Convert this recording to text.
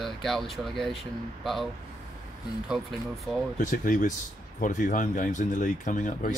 Get out of this relegation battle and hopefully move forward. Particularly with quite a few home games in the league coming up very